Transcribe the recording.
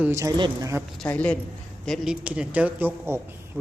คือใช้เล่นนะครับ ใช้เล่น deadlift clean and jerk ยกอก